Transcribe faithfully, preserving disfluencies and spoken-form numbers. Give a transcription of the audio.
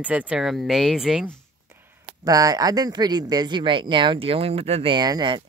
Sunsets are amazing. But I've been pretty busy right now dealing with the van at